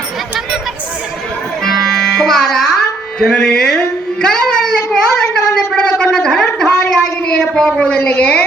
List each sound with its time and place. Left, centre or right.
1.6 s music: centre
3.8 s a sound: centre
8.1 s a woman's voice: left